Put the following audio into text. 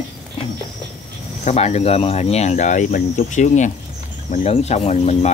Các bạn đừng rời màn hình nha, đợi mình chút xíu nha. Mình nướng xong rồi mình mời.